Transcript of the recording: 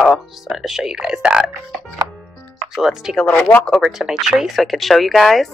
Just wanted to show you guys that. So let's take a little walk over to my tree so I can show you guys.